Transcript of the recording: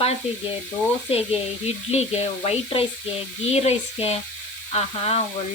ಚಪಾತಿಗೆ, ದೋಸೆಗೆ, ಇಡ್ಲಿಗೆ, ವೈಟ್ ರೈಸ್ಗೆ, ಗೀ ರೈಸ್ಗೆ, ಆಹಾ.